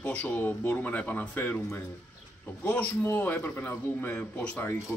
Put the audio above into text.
Πόσο μπορούμε να επαναφέρουμε τον κόσμο, έπρεπε να δούμε πώς θα